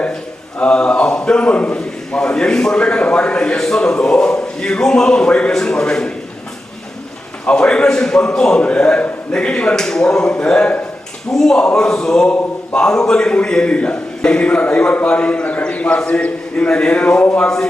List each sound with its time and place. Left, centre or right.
0.6 s a man's voice: centre
7.4 s a man's voice: centre